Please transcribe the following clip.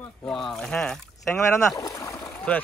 Wow. He, senga mera na.